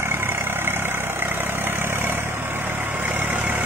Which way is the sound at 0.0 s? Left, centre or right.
Right.